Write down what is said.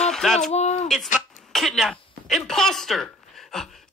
That's it's kidnap imposter.